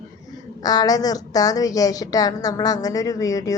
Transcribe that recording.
ആളെ നിർത്താമെന്ന് വിചാരിച്ചിട്ടാണ് നമ്മൾ അങ്ങനെ ഒരു വീഡിയോ.